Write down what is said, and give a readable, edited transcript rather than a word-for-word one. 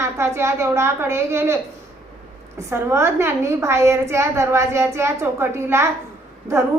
नाथाच्या देवळाकडे गेले. सर्वज्ञांनी बाहेरच्या दरवाजाच्या चौकटीला धरून.